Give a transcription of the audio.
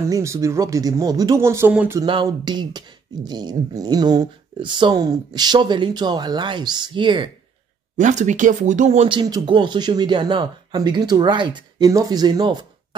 Names to be rubbed in the mud. We don't want someone to now dig, some shovel into our lives here. We have to be careful. We don't want him to go on social media now and begin to write, enough is enough.